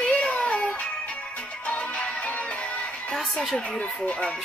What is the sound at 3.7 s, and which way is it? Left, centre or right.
Speech, left.